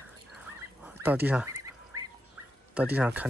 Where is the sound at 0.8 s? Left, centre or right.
Centre.